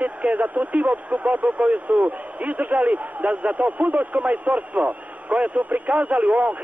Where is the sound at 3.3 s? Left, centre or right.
Right.